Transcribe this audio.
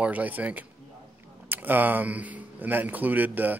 I think. And that included the